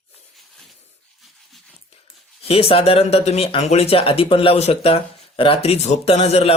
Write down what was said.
हे साधारणतः तुम्ही आंघोळीच्या आधी पण लावू शकता, रात्री झोपताना जर.